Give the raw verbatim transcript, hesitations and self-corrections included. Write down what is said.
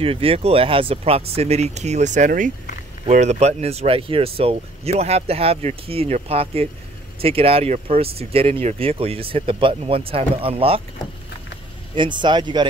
Your vehicle, it has a proximity keyless entry where the button is right here, so you don't have to have your key in your pocket, take it out of your purse to get into your vehicle. You just hit the button one time to unlock. Inside, you got an